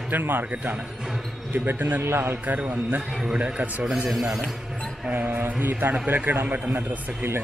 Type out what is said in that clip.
Tibetan മാർക്കറ്റാണ്. ടിബറ്റിൽ നിന്നുള്ള ആൾക്കാർ വന്ന് ഇവിടെ കച്ചവടം ചെയ്യുന്നതാണ്. ഈ തണുപ്പിലൊക്കെ ഇടാൻ പറ്റുന്ന ഡ്രസ്സൊക്കെ ഇല്ലേ?